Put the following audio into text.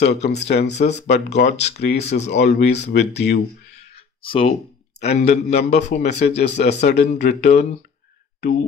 Circumstances, but God's grace is always with you. So, and the number 4 message is a sudden return to